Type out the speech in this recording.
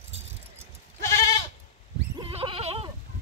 (no speech)